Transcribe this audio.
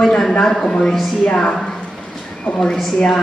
Buen andar, como decía.